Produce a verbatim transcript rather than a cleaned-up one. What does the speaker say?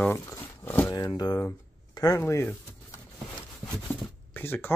Junk, uh, and uh, apparently a piece of